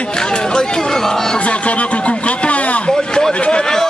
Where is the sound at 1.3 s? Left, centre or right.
Left.